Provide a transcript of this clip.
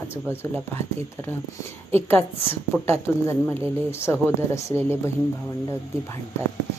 आजूबाजूला पाहते तर एकाच पोटातून जन्मलेले सहोदर असलेले बहीण भावंड अगदी भांडतात.